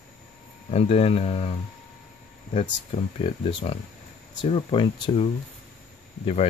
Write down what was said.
And then let's compute this one. 0.2 divided